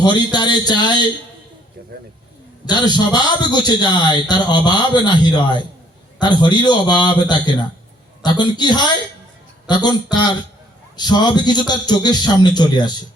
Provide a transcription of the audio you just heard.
হরি তারে চায়, যার স্বভাব গুছে যায় তার অভাব নাহি রয়, তার হরিরও অভাব থাকে না। তখন কি হয়? তখন তার সব কিছু তার চোখের সামনে চলে আসে।